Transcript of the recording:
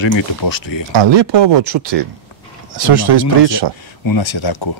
Mi to poštujemo. A lijepo ovo čuti, sve što ispriča. U nas je tako.